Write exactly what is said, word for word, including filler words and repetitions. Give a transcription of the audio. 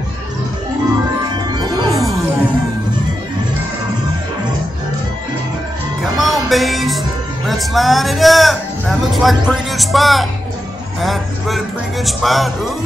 Ooh. Come on, bees. Let's line it up. That looks like a pretty good spot. That's a pretty good spot. Ooh.